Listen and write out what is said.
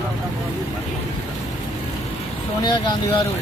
సోనియా గాంధీ గారు.